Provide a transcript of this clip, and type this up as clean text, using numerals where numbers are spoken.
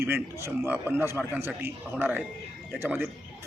Event 50 मार्कांसाठी होणार आहेत. याच्यामध्ये.